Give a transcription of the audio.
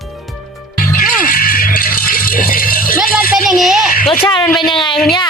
เม็ดมันเป็นอย่างนี้ รสชาติมันเป็นยังไงคุณย่า